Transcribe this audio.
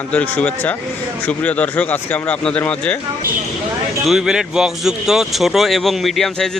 আন্তরিক শুভেচ্ছা। সুপ্রিয় দর্শক, আজকে আমরা আপনাদের মাঝে দুই ব্লেড বক্সযুক্ত ছোট এবং মিডিয়াম সাইজের।